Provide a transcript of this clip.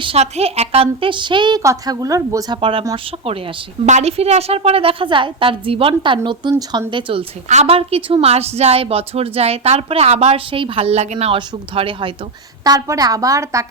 সাথে একান্তে সেই কথাগুলোর বোঝা পরামর্শ করে আসে। বাড়ি ফিরে আসার পরে দেখা যায় তার জীবনটা নতুন ছন্দে চলছে। আবার কিছু মাস যায়, বছর যায়, তারপরে আবার সেই ভাল লাগে না অসুখ ধরে হয়তো, তারপরে আবার তাকে।